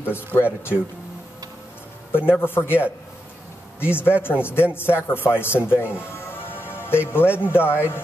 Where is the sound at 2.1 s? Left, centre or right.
Left.